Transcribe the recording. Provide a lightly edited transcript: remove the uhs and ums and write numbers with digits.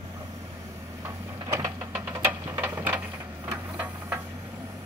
(no speech)